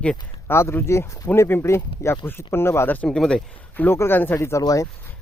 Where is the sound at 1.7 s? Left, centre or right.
Left.